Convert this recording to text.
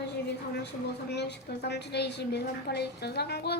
12, 3 15, 3 6 18, 3 7 22, 3 8 24, 3 9.